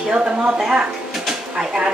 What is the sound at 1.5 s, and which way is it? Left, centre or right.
Speech, centre.